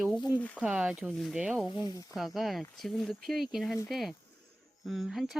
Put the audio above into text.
오공국화 존인데요. 오공국화가 지금도 피어 있긴 한데 한참.